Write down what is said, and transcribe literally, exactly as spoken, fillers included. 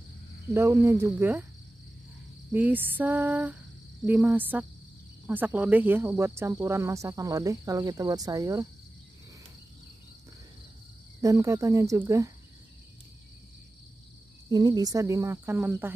Daunnya juga bisa dimasak, masak lodeh ya, buat campuran masakan lodeh kalau kita buat sayur. Dan katanya juga ini bisa dimakan mentah.